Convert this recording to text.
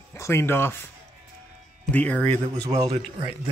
Cleaned off the area that was welded right